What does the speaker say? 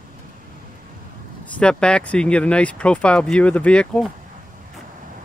Step back so you can get a nice profile view of the vehicle.